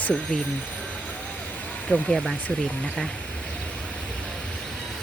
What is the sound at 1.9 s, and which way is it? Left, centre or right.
Speech, centre.